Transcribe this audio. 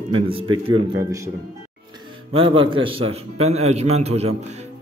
Etmenizi bekliyorum kardeşlerim. Merhaba arkadaşlar, ben Ercüment Hocam.